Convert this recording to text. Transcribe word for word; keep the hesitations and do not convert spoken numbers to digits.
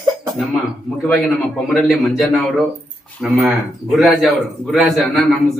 ನಮ್ಮ ಮುಖ್ಯವಾಗಿ ನಮ್ಮ ಪೊಮರಳ್ಳಿ ಮಂಜಣ್ಣ ಅವರು, ನಮ್ಮ ಗುರುರಾಜ ಅವರು, ಗುರುರಾಜ ಅಣ್ಣ ನಮ್ಮ.